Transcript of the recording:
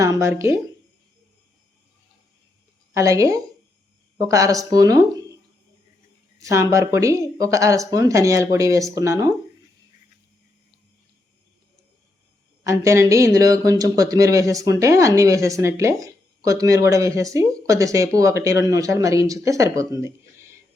సాంబార్కి. అలాగే ఒక అర స్పూను సాంబార్ పొడి, ఒక అర స్పూన్ ధనియాల పొడి వేసుకున్నాను. అంతేనండి. ఇందులో కొంచెం కొత్తిమీర వేసేసుకుంటే అన్నీ వేసేసినట్లే. కొత్తిమీర కూడా వేసేసి కొద్దిసేపు 1-2 నిమిషాలు మరిగించితే సరిపోతుంది.